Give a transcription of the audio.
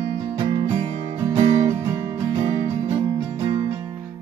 (no speech)